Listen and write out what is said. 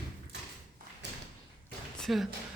Це.